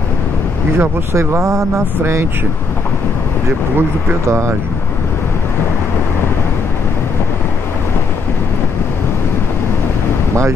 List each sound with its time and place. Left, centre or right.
0.7 s speech: right
4.3 s speech: right